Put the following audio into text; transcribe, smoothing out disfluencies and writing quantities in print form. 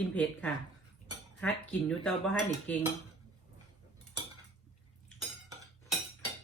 กินเผ็ดค่ะ ฮัดกินอยู่เตาบ่ฮัดนี่เก่ง